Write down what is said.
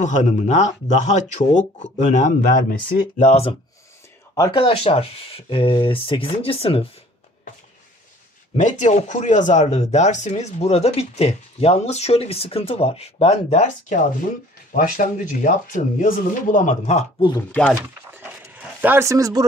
Hanımına daha çok önem vermesi lazım. Arkadaşlar 8. sınıf medya okuryazarlığı dersimiz burada bitti. Yalnız şöyle bir sıkıntı var. Ben ders kağıdımın başlangıcı yaptığım yazılımı bulamadım. Ha, buldum, geldim. Dersimiz burada.